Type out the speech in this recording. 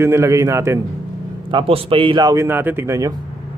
Yung nilagay natin. Tapos pailawin natin, tignan nyo.